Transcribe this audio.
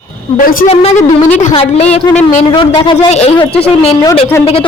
বলছিলাম না যে 2 মিনিট হাঁটলেই এখানে মেন রোড দেখা যায়, এই হচ্ছে সেই মেন রোড। এখান থেকে।